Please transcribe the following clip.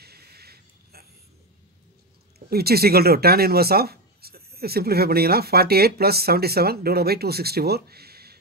Which is equal to tan inverse of, simplify பண்ணிங்கன்னா, 48 plus 77 divide by 264.